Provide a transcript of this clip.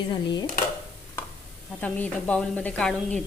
झाली आहे. आता मी इथं बाउलमध्ये काढून घेते.